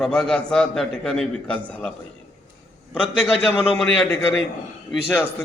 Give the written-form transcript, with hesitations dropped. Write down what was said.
प्रभागाचा त्या ठिकाणी विकास झाला पाहिजे. प्रत्येकाच्या मनोमनी या ठिकाणी विषय असतो.